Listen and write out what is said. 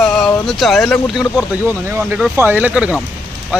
ഒന്ന് ചായ എല്ലാം കുടിച്ചിങ്ങോട്ട് പുറത്തേക്ക് പോകുന്നു. ഞാൻ വണ്ടിയുടെ ഒരു ഫയലൊക്കെ എടുക്കണം.